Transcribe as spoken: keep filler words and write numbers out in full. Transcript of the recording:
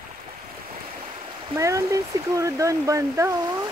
Mayroon din siguro doon banda, oh.